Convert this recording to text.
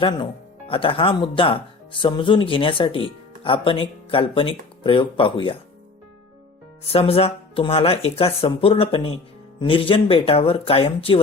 मित्रांनो, आता हा मुद्दा समजून घेण्यासाठी आपण एक काल्पनिक प्रयोग पाहूया. समजा तुम्हाला एका संपूर्णपणे निर्जन बेटावर कायमची.